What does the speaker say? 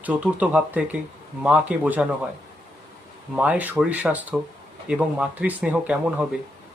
চতুর্থ ভাব থেকে মাকে বোঝানো হয়। মায়ের শরীর স্বাস্থ্য এবং মাতৃস্নেহ কেমন হবে।